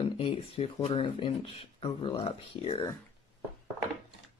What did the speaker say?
An eighth to a quarter of an inch overlap here.